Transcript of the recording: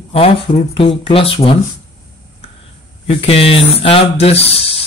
of root 2 plus 1. You can have this